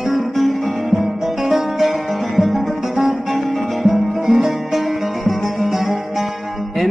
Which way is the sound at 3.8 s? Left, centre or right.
Centre.